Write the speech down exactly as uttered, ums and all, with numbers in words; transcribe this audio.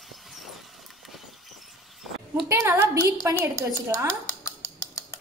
முட்டையை நல்லா பீட் பண்ணி எடுத்து வச்சுக்கலாம்.